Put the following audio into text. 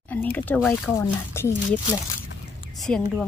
อันนี้ก็จะไวก่อนนะ ถี่ยิบเลย เสี่ยงดวง